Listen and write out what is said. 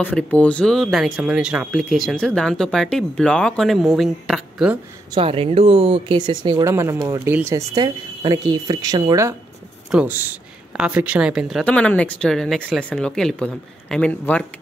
Of రిపోజు, దానికి సంబంధించిన applications, దాంతోపాటు బ్లాక్ అనే moving truck. So ఆ రెండు కేసెస్ని కూడా మనము డీల్ చేస్తే మనకి ఫ్రిక్షన్ కూడా క్లోజ్. ఆ ఫ్రిక్షన్ అయిపోయిన తర్వాత మనం నెక్స్ట్ లెసన్లోకి వెళ్ళిపోదాం. I mean work.